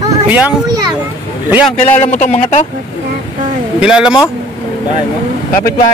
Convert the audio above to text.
Uyang? Uyang, kilala mo tong mga to? Kilala mo? Bahay mo? Kapit-bahay.